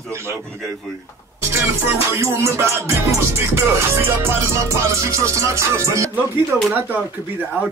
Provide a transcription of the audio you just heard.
Tell them to open the gate for you. Standing front row, you remember how deep we was sticked up. See, our partners, my partners, you trust and I trust. But Low key though, what I thought could be the outro.